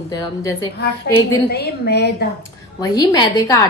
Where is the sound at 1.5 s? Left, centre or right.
Left.